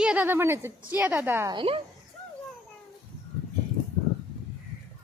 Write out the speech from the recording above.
टिया दादा म्हणायचं, टिया दादा आहे ना.